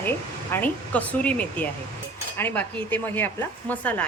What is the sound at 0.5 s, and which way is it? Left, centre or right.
Speech, centre.